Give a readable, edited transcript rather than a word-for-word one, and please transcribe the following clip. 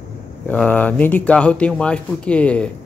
Nem de carro eu tenho mais, porque